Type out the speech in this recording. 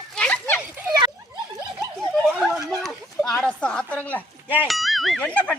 ஆட சாத்துறங்களே. ஏய், என்ன?